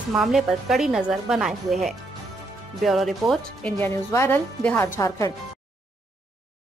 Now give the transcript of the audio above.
मामले पर कड़ी नजर बनाए हुए है। Bureau report, India news viral, Bihar Jharkhand.